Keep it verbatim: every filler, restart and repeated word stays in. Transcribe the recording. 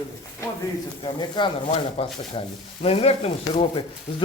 От дивіться, така м'яка, нормальна паста канді. На інвертному сиропі з.